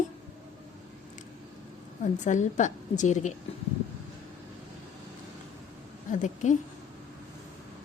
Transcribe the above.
ಒಂದು ಸ್ವಲ್ಪ ಜೀರಿಗೆ, ಅದಕ್ಕೆ.